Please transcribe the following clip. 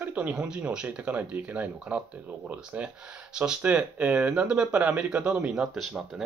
かりと日本人に教えていかないといけないのかなっていうところですね。そして、何でもやっぱりアメリカ頼みになってしまってね。